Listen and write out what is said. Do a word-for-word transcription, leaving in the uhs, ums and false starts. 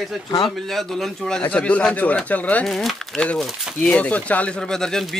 ऐसे चूड़ा हाँ। मिल जाएगा, दुल्हन चूड़ा जैसा भी अच्छा, दुल्हन चूड़ा। शादी वगैरह चल रहा है। हम्म। ये देखो दो सौ ये देखिए। चालीस रुपए दर्जन।